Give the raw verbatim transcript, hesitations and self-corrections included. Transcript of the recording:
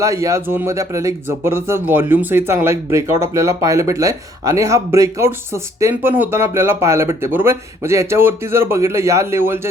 या झोनमध्ये आपल्याला एक जबरदस्त व्हॉल्यूम सहित चांगला एक ब्रेकआउट आपल्याला पाहायला भेटलाय आणि हा ब्रेकआउट सस्टेन पण होताना आपल्याला पाहायला भेटते, बरोबर. म्हणजे याच्यावरती जर बघितलं, या लेवलच्या.